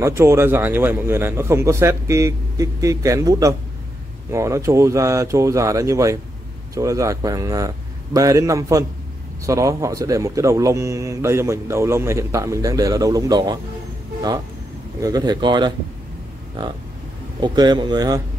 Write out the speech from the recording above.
Nó trô ra dài như vậy mọi người này, nó không có xét cái kén bút đâu. Ngòi nó trô dài ra như vậy, trô ra dài khoảng 3 đến 5 phân. Sau đó họ sẽ để một cái đầu lông đây cho mình. Đầu lông này hiện tại mình đang để là đầu lông đỏ. Đó, mọi người có thể coi đây. Đó. Ok mọi người ha.